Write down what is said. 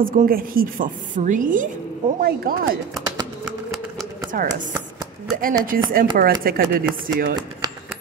Gonna get heat for free? Oh my God. Taurus, the energy this Emperor take a do this to you.